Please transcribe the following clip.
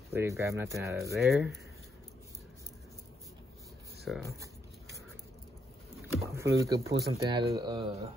We didn't grab nothing out of there. So hopefully we could pull something out of